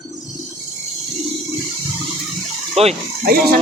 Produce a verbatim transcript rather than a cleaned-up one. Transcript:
Uy! Ayun, sa